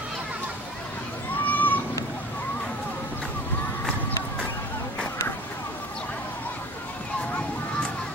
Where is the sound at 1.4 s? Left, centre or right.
Left.